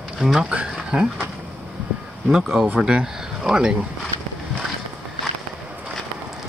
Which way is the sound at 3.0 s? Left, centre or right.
Centre.